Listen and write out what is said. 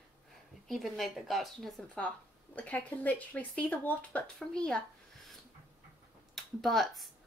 Even though the garden isn't far. Like, I can literally see the water butt from here. But